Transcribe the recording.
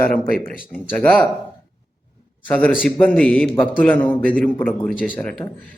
ప్రశ్నించగా సదరు సిబ్బంది భక్తులను బెదిరింపులకు గురి చేశారట.